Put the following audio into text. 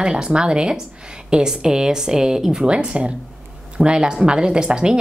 De las madres es influencer, una de las madres de estas niñas.